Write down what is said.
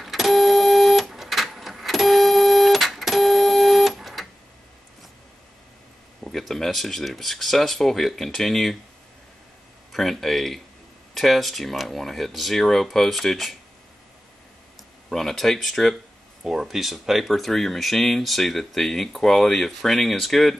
We'll get the message that it was successful. Hit continue. Print a test. You might want to hit 0 postage. Run a tape strip or a piece of paper through your machine. See that the ink quality of printing is good.